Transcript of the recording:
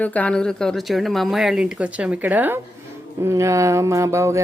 కానూరు కవర్లు చూడండి, మా అమ్మాయి వాళ్ళ ఇంటికి వచ్చాము. ఇక్కడ మా బావగారు.